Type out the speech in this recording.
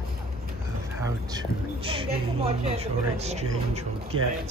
Of how to change or exchange or get.